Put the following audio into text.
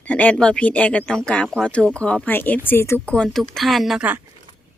ถ้าแอดว่าผิดแอดก็ต้องกราบขอโทษขออภัย FC ทุกคนทุกท่านเนาะค่ะ